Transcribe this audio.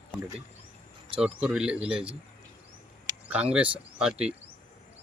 Reddy, Chotkur village, Congress party.